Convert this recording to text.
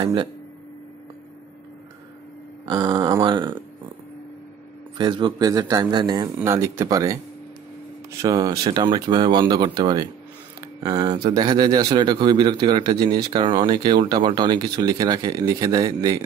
আমার ফেসবুক পেজের টাইমলাইনে না লিখতে পারে, সো সেটা আমরা কিভাবে বন্ধ করতে পারি। তো দেখা যায় যে আসলে এটা খুবই বিরক্তিকর একটা জিনিস, কারণ অনেকে উল্টাপাল্টা অনেক কিছু লিখে রাখে, লিখে দেয়।